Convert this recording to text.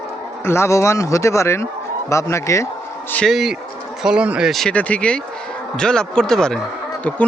লাভবান হতে পারেন বা আপনাকে সেই ফলন সেটা থেকেই জয়লাভ করতে পারেন। তো কোন।